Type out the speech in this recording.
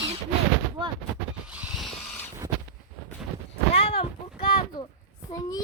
Смітник. Вот. Я вам покажу сніг.